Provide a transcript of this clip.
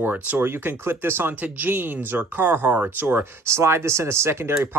Or you can clip this onto jeans or Carhartts, or slide this in a secondary pocket.